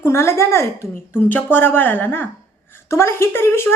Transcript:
कुणाला देणार आहेत तुम्ही? तुमच्या पोराबाळाला ना? तुम्हाला ही तरी विश्वास.